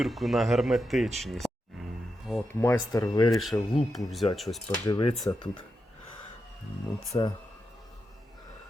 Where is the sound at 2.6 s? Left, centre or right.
Centre.